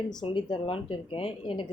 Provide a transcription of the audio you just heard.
சொல்லித் தரலான்ட்டு இருக்கேன். எனக்கு.